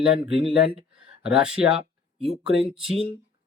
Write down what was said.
Greenland, Russia, Ukraine, চীন।